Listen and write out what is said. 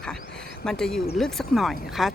ค่ะ มันจะอยู่ลึกสักหน่อยนะคะ